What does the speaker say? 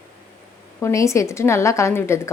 இப்போ நெய் சேர்த்துட்டு நல்லா கலந்து விட்டதுக்கு.